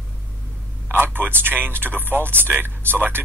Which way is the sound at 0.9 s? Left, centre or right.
Right.